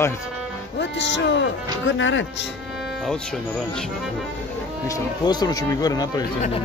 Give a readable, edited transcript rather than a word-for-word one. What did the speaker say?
Otišao gore na ranč. A otišao je na ranč. Ništa, posebno ću mi gore napraviti jednu.